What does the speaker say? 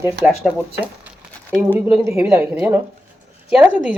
ফ্ল্যাশটা পড়ছে। এই মুড়িগুলো কিন্তু হেভি লাগে খেতে, জানো? চেনাচুর দিস.